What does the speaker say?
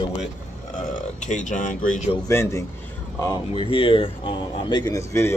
With Kajon Gray Joe Vending. We're here. I'm making this video.